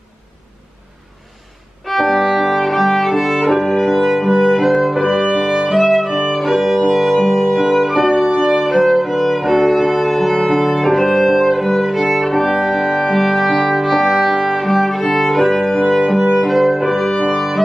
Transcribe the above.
(no speech)